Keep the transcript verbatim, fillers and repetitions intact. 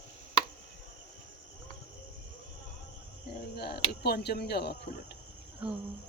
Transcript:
ওই পঞ্চম জবা ফুল ওটা। ও।